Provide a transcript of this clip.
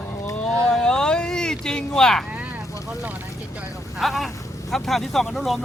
โอ้ยเอ้ยจริงว่ะ ผัวเขาหล่อนะเจ๊จอยกับเขา อ่ะคำถามที่สองอนุโลม